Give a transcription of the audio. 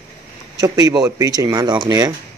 ចុះ2បូកឲ្យ2ចេញប៉ុន្មានបងប្អូនគ្នា?